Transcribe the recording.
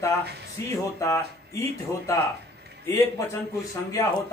सी होता, ईट होता, एक वचन कोई संज्ञा होता।